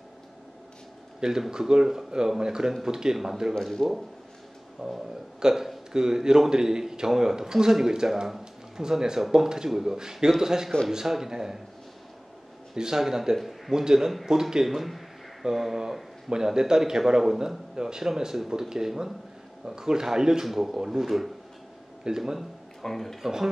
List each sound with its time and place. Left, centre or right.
1.5 s speech: centre
3.8 s a man's voice: centre
4.8 s speech: centre
12.7 s speech: centre
14.7 s speech: centre
22.8 s speech: centre
23.2 s speech: centre